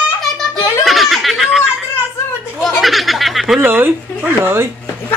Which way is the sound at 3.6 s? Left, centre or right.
Right.